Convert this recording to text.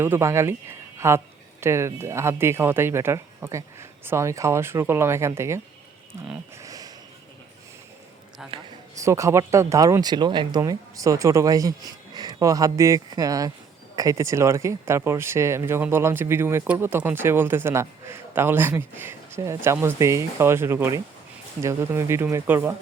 যেহেতু বাঙালি, হাত দিয়ে খাওয়াটাই বেটার। ওকে, সো আমি খাওয়া শুরু করলাম এখান থেকে। সো খাবারটা দারুণ ছিল একদমই। সো ছোটো ভাই ও হাত দিয়ে খাইতেছিল আর কি। তারপর সে, আমি যখন বললাম যে ভিডিও মেক করবো, তখন সে বলতেছে না, তাহলে আমি চামচ দিয়েই খাওয়া শুরু করি, যেহেতু তুমি ভিডিও মেক করবা।